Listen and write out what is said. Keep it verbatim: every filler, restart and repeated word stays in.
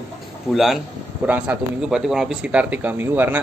bulan kurang satu minggu, berarti kurang lebih sekitar tiga minggu karena.